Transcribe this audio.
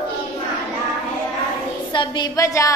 सभी बजा।